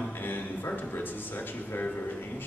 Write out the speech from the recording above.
In vertebrates is actually very, very ancient.